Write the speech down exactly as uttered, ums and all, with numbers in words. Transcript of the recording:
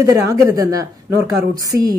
വഞ്ചിതരാകരുതെന്ന് Norka root CEO.